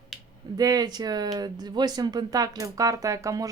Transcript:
9, 8 пентаклів, карта, яка може.